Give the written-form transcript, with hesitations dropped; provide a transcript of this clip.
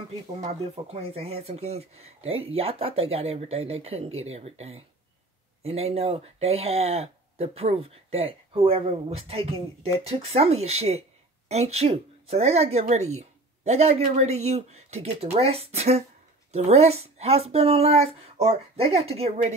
People, my beautiful queens and handsome kings, y'all thought they got everything. They couldn't get everything. And they know they have the proof that whoever was taking, that took some of your shit, ain't you. So they got to get rid of you. They got to get rid of you to get the rest, the rest house built on lies, or they got to get rid of